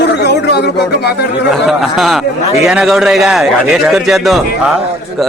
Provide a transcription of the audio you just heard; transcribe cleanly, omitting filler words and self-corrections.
ಈಗೇನ ಗೌಡ್ರ, ಈಗ ಎಷ್ಟು ಖರ್ಚಾದ್ದು?